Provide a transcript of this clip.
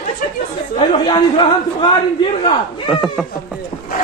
Iruḥ yeɛni drahem temɣarin di lɣar.